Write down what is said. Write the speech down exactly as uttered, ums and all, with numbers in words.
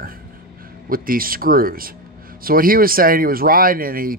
With these screws. So what he was saying, he was riding and he